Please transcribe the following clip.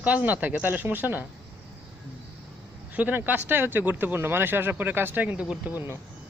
কাজ না থাকে তাহলে সমস্যা না। সুতরাং কাজটাই হচ্ছে গুরুত্বপূর্ণ, মালয়েশিয়া আসার পরে কাজটাই কিন্তু গুরুত্বপূর্ণ।